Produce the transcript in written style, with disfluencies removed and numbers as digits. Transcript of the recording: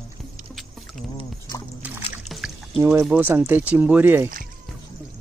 ही वैभव सांगते चिंबोरी आहे.